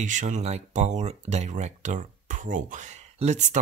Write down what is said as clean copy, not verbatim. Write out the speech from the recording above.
Like PowerDirector Pro. Let's start.